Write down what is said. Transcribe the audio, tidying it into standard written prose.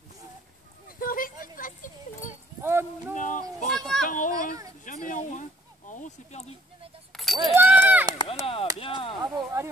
Oh non. Non, bon, pas en haut, hein. Jamais en haut, hein. En haut, c'est perdu. Ouais. Voilà, bien. Bravo, allez.